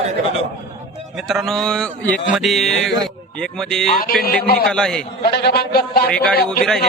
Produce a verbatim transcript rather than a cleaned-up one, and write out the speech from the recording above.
मित्रांनो, एक मध्ये एक मध्ये पेंडिंग निकाल आहे, तर ही गाडी उभी राहिली.